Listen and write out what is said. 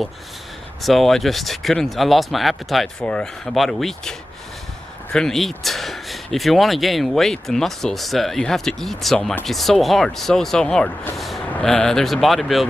So I just couldn't, I lost my appetite for about a week. Couldn't eat. If you want to gain weight and muscles, you have to eat so much. It's so hard, so, so hard. There's a bodybuilder.